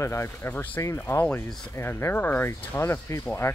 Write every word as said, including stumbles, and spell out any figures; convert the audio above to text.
I've ever seen Ollie's, and there are a ton of people.